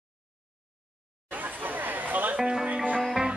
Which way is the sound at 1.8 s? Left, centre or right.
Right.